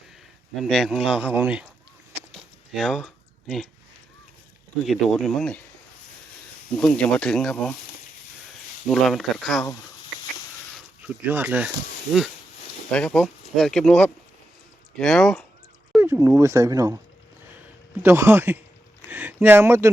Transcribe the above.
น้ำแดงของเราครับผมนี่ แถวนี่ เพิ่งจะโดนไปมั้งนี่ มันเพิ่งจะมาถึงครับผม ดูรอยมันกัดข้าวครับ สุดยอดเลย ไปครับผมไปเก็บหนูครับ แก้วหนูไปใส่พี่น้อง พี่ต้อย ยางมาจน